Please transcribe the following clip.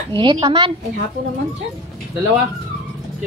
Init pa man. Ay, hapon naman siya. Dalawa.